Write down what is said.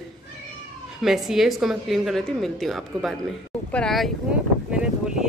मैसी है, इसको मैं क्लीन कर लेती हूँ, मिलती हूँ आपको बाद में। ऊपर आई हूँ, मैंने धो लिए।